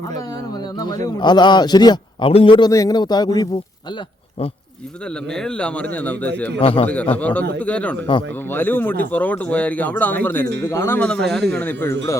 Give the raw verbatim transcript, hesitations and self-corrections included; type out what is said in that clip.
അത് ആ ശരിയാ, അവിടെ ഇങ്ങോട്ട് വന്നാൽ എങ്ങനെ താഴെ കുഴി പോകും? അല്ല, ഇതല്ല, മേളിലാ മറിഞ്ഞാ ഉദ്ദേശിച്ചത്. അപ്പൊ അവിടെ കുത്ത് കയറ്റമുണ്ടല്ലോ, അപ്പൊ വലിവ് മുട്ടി പുറകോട്ട് പോയായിരിക്കും അവിടെ ആണെന്ന് പറഞ്ഞിരുന്നു. ഇത് കാണാൻ വന്നപ്പോ ഞാനും കാണുന്നത് ഇപ്പോഴും ഇവിടെ.